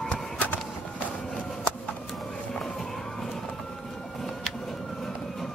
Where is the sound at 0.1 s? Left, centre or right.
Left.